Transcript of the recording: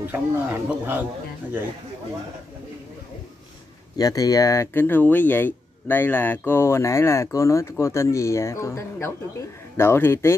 Sống nó hạnh phúc hơn như vậy. Dạ thì kính thưa quý vị, đây là cô, nãy là cô nói cô tên gì vậy? Cô tên Đỗ Thị Tiết. Đỗ Thị Tiết.